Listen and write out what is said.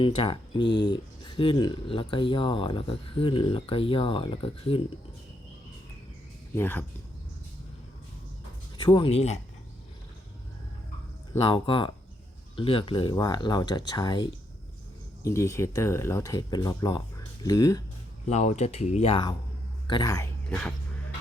จะมีขึ้นแล้วก็ย่อแล้วก็ขึ้นแล้วก็ย่อแล้วก็ขึ้น เนี่ยครับ ช่วงนี้แหละ เราก็เลือกเลยว่าเราจะใช้ indicator แล้วเทรดเป็นรอบๆ หรือเราจะถือยาวก็ได้นะครับ